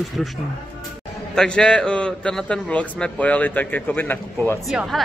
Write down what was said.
Strašný. Takže tenhle ten vlog jsme pojali tak jakoby nakupovací. Jo, hele,